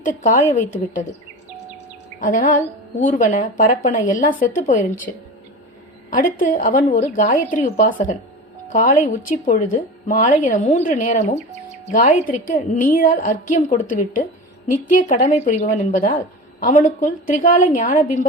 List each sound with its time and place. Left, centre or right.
0.0 s a woman's voice: left
2.2 s a woman's voice: left